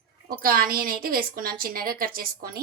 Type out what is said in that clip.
ఒక ఆనియన్ అయితే వేసుకున్నాను చిన్నగా కట్ చేసుకొని.